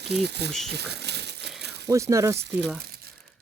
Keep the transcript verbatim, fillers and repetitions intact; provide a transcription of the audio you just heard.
Такий кущик. Ось наростила.